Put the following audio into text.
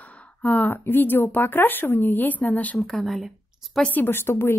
Видео по окрашиванию есть на нашем канале. Спасибо, что были.